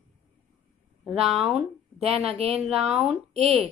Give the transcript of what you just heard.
Round, then again round, 8.